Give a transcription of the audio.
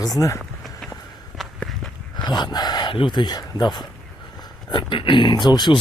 Ладно, лютий дав за усю.